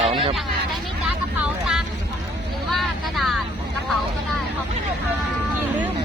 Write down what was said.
นะครับ ได้ไหมจ๊ะกระเป๋าตังค์หรือว่ากระดาษกระเป๋าก็ได้ขอบคุณค่ะ